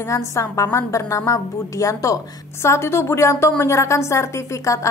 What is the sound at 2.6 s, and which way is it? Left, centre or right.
A woman's voice, left.